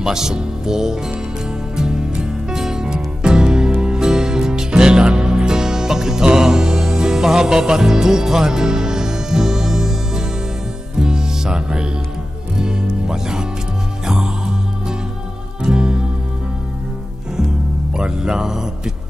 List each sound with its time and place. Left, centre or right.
0.0 s speech: centre
1.8 s music: centre
17.9 s speech: centre